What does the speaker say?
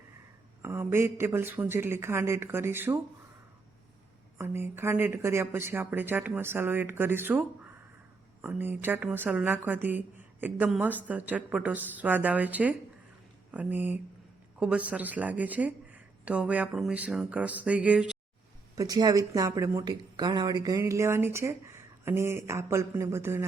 2 table spoon જેટલી ખાંડ add કરીશું અને ખાંડ એડ કર્યા પછી આપણે ચાટ મસાલો એડ કરીશું. અને ચાટ મસાલો નાખવાથી એકદમ મસ્ત ચટપટો સ્વાદ આવે છે અને ખૂબ જ સરસ લાગે છે. તો હવે આપણું મિશ્રણ ક્રશ થઈ ગયું છે. પછી આવી રીતના આપણે મોટી કાણાવાળી ગળણી લેવાની છે અને આ પલ્પને બધું એના.